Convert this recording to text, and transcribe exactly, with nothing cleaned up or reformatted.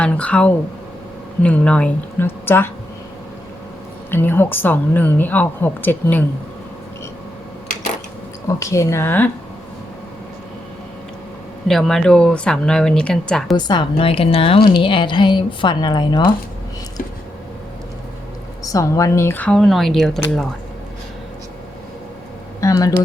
เข้า หนึ่งหน่อยนะจ๊ะ อันนี้หกสองหนึ่งนี่ออกหกเจ็ดหนึ่ง โอเคนะ เดี๋ยวมาดูสามนอยวันนี้กันจ้ะดูสามนอยกันนะ วันนี้แอดให้ฟันอะไรเนาะ สองวันนี้เข้านอยเดียวตลอด อ่ะมาดู